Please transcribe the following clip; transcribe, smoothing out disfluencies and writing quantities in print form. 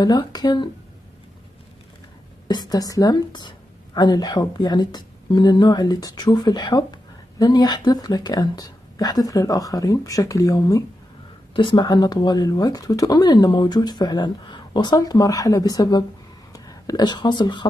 ولكن استسلمت عن الحب، يعني من النوع اللي تشوف الحب لن يحدث لك أنت، يحدث للآخرين بشكل يومي، تسمع عنه طوال الوقت وتؤمن أنه موجود فعلا. وصلت مرحلة بسبب الأشخاص.